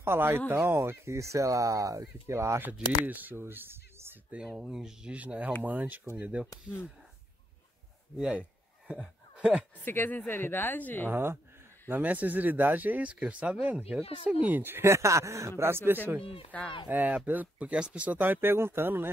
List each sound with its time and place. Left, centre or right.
0.0 s speech: right
2.6 s speech: right
4.5 s speech: centre
5.1 s speech: right
8.2 s a sound: centre
9.4 s speech: right
9.8 s speech: left
11.1 s speech: right
11.9 s speech: right
14.6 s speech: right
14.9 s speech: right
16.2 s speech: left
16.8 s speech: right